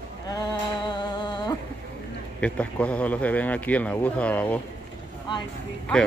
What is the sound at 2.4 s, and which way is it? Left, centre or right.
Speech, centre.